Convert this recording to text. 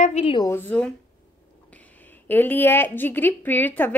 Maravilhoso. Ele é de guipir, tá vendo?